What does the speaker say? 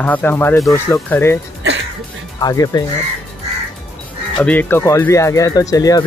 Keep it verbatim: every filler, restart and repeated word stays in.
यहाँ पे हमारे दोस्त लोग खड़े आगे पे हैं। अभी एक का कॉल भी आ गया है, तो चलिए अभी।